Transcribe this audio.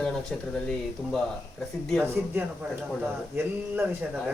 ಕ್ಷೇತ್ರದಲ್ಲಿ ತುಂಬಾ ಪ್ರಸಿದ್ಧಿಯನ್ನು ಪ್ರಸಿದ್ಧಿಯನ್ನು ಪಡೆದಂತ ಎಲ್ಲ ವಿಷಯದ.